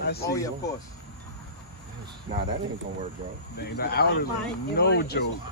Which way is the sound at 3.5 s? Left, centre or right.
Left.